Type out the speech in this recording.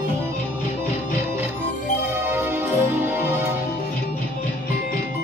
(no speech)